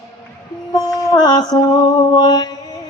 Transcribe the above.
หน้าสวย